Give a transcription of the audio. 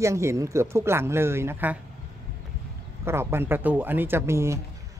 ยังเห็นเกือบทุกหลังเลยนะคะ กรอบบานประตูอันนี้จะมี